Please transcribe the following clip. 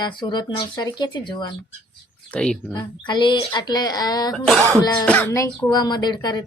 આ સુરત નવસારી ક્યાંથી જોવાનું? તઈ હું. હા, ખાલી આટલે આ શું ઓલા નહીં કુવામાં દેડકા.